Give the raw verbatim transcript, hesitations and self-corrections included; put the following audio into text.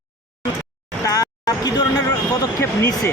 তা কি ধরনের পদক্ষেপ নিছে?